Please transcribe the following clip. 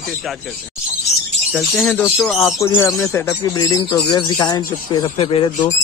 Start करते हैं। चलते हैं दोस्तों, आपको जो है अपने सेटअप की ब्रीडिंग प्रोग्रेस दिखाएं। सबसे पहले दो।